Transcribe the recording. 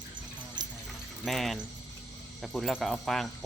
แม่น ไปพุ้นแล้วก็เอาฟาง